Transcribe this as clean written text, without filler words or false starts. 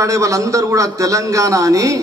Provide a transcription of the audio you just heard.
వాళ్ళందరూ కూడా తెలంగాణ అని.